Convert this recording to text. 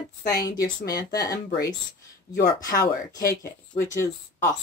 Saying, Dear Samantha, embrace your power, KK, which is awesome.